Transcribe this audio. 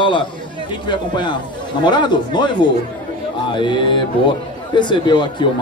Quem que veio acompanhar? Namorado? Noivo? Aê, boa. Recebeu aqui uma.